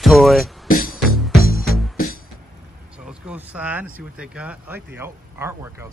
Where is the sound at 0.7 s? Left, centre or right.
Left.